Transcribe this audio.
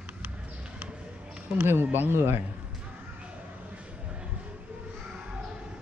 Không thêm một bóng người.